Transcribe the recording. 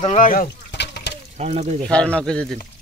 9.5 KG দিন।